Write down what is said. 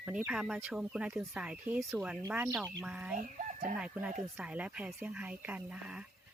วันนี้พามาชมคุณนายตื่นสายที่สวนบ้านดอกไม้จำหน่ายคุณนายตื่นสายและแพรเซี่ยงไฮ้กันนะคะ